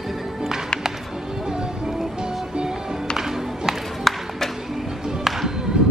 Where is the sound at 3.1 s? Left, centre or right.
Centre.